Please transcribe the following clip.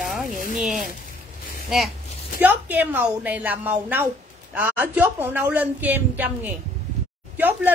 Đó, nhẹ nhàng. Nè, chốt cho em màu này là màu nâu. Đó, chốt màu nâu lên cho em 100.000. Chốt lên.